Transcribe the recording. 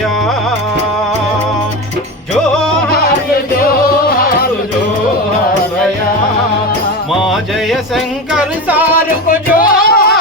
జోహార్లు జోహార్లు జోహార్లయా, మా జయశంకర్ సారుకు.